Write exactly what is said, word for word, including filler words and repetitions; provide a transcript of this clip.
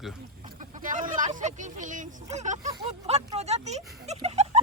কেমন লাগছে, কি ফিলিংস? উদ্ভট প্রজাতি।